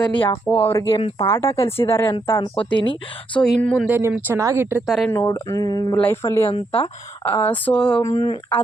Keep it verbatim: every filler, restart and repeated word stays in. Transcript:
ಯಾಕೋ ಅವ್ರಿಗೆ ಪಾಠ ಕಲಿಸಿದ್ದಾರೆ ಅಂತ ಅನ್ಕೋತೀನಿ. ಸೊ ಇನ್ನು ಮುಂದೆ ನಿಮ್ಗೆ ಚೆನ್ನಾಗಿ ಇಟ್ಟಿರ್ತಾರೆ ನೋಡಿ ಲೈಫಲ್ಲಿ ಅಂತ. ಸೊ.